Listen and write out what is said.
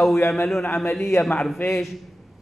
أو يعملون عملية ما أعرف إيش.